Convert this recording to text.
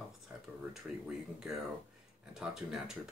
Health type of retreat where you can go and talk to naturopaths.